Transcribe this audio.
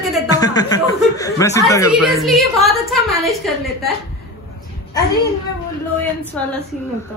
देता हूँ। मैं सीधा करता हूँ। सीरियसली ये बहुत अच्छा मैनेज कर लेता है। अरे इनमें वो लोयंस वाला सीन होता।